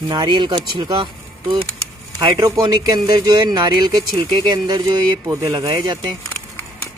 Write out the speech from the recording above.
नारियल का छिलका, तो हाइड्रोपोनिक के अंदर जो है नारियल के छिलके के अंदर जो है ये पौधे लगाए जाते हैं।